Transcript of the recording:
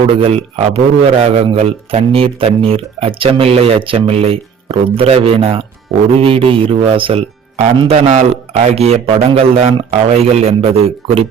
கோடுகள், அபூர்வ ராகங்கள், தண்ணீர் தண்ணீர், அச்சமில்லை அச்சமில்லை, ருத்ரவீணா, ஒரு வீடு இருவாசல், அந்த நாள் ஆகிய படங்கள்தான் அவைகள் என்பது.